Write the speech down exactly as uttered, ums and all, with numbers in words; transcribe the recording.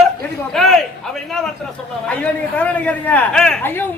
எதுக்கு உக்கார? ஏய், அவன் என்ன வார்த்தை சொன்னான்? ஐயோ, நீங்க தவறு நினைக்காதீங்க. ஆ. ஐயோ.